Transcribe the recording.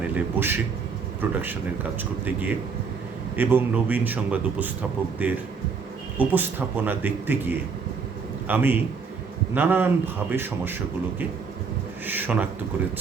প্যানেলে বসে প্রোডাকশনের কাজ করতে গিয়ে এবং নবীন সংবাদ উপস্থাপকদের উপস্থাপনা দেখতে গিয়ে আমি নানানভাবে সমস্যাগুলোকে শনাক্ত করেছি।